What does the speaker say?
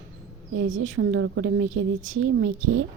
এই যে সুন্দর করে মেখে দিচ্ছি, মেখে।